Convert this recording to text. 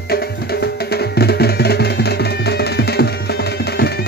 (no speech)